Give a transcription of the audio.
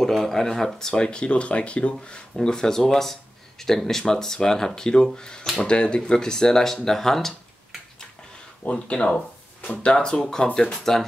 Oder 1,5, 2 Kilo, 3 Kilo, ungefähr sowas. Ich denke nicht mal 2,5 Kilo. Und der liegt wirklich sehr leicht in der Hand. Und genau. Und dazu kommt jetzt dann